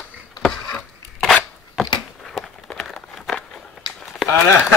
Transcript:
And